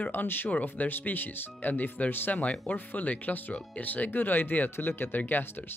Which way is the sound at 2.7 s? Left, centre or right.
Left.